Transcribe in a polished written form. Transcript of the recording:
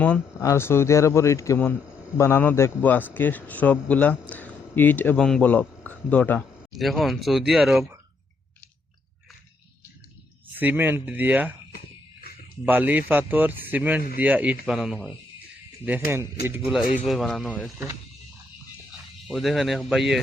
কেমন আর সৌদি আরবের ইট কেমন বানানো দেখবো আজকে সবগুলা ইট এবং ব্লক দুটা। দেখুন, সৌদি আরব সিমেন্ট দিয়া, বালি পাথর সিমেন্ট দিয়া ইট বানানো হয়। দেখেন, ইটগুলা এইভাবে বানানো হয়েছে। ও দেখেন, এক বাইয়ে।